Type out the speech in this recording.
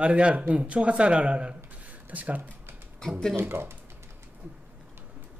あれである。うん、挑発あるあるあるある。確か。勝手に。なんか。